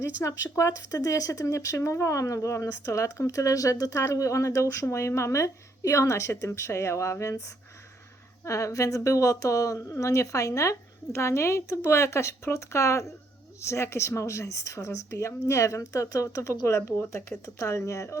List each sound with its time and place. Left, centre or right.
0.2 s speech: left